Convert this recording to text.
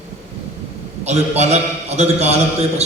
അത് പല അതത് കാലത്തെ.